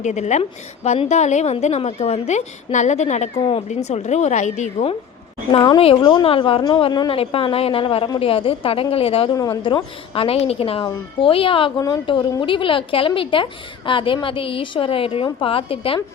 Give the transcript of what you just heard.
வேண்டியதில்லை. வந்தாலே வந்து நமக்கு வந்து நல்லது நடக்கும் அப்படின்னு சொல்கிற ஒரு ஐதீகம். நானும் எவ்வளோ நாள் வரணும் வரணும்னு நினைப்பேன். ஆனால் என்னால் வர முடியாது, தடங்கள் ஏதாவது ஒன்று வந்துடும். ஆனால் இன்றைக்கி நான் போயே ஆகணுன்ட்டு ஒரு முடிவில் கிளம்பிட்டேன். அதே மாதிரி ஈஸ்வரரையும் பார்த்துட்டேன்.